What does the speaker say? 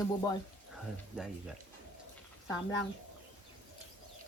บัวบอย เฮ้ยได้อีกแล้ว สามลัง